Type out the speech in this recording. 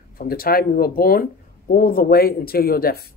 From the time you were born all the way until your death.